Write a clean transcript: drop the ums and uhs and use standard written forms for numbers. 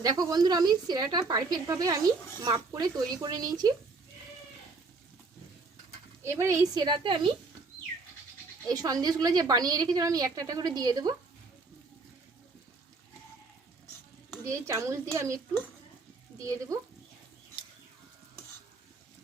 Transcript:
দেখো বন্ধুরা, আমি শিরাটা পারফেক্টভাবে আমি মাপ করে তৈরি করে নিয়েছি। এবারে এই শিরাতে আমি এই সন্দেশগুলো যে বানিয়ে রেখেছিলাম আমি একটা একটা করে দিয়ে দেবো। দিয়ে চামচ দিয়ে আমি একটু দিয়ে দেবো।